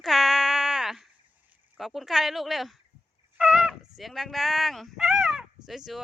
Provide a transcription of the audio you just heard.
ค่ะ ขอบคุณค่ะเลยลูกเร็ว เสียงดังๆ สวยๆ